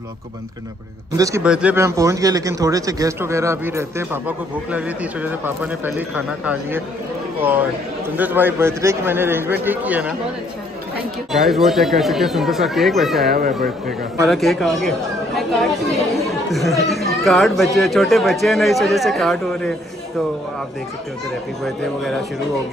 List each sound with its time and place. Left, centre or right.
1.1 s speech: centre
8.2 s speech: centre
11.3 s speech: centre
13.3 s speech: right
14.2 s speech: centre
21.6 s speech: centre